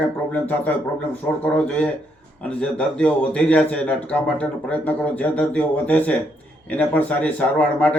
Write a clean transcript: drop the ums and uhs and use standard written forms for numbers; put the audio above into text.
Problem થતા હોય, problem solve કરવો જોઈએ અને જે દર્દીઓ વધી રહ્યા છે એને અટકાવવા માટેનો પ્રયત્ન કરો. જે દર્દીઓ વધે છે એને પણ સારી સારવાર માટે.